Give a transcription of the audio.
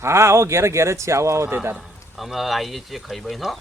હા, આવો, ઘેરે ઘેરે જ છે, આવો આવો તે તારે. અમે આવીએ છીએ ખાઈ બઈ હો.